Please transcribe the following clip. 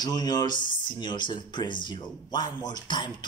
Juniors, seniors and press zero. One more time to.